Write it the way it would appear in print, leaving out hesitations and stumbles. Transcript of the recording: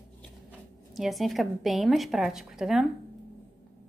E assim fica bem mais prático, tá vendo?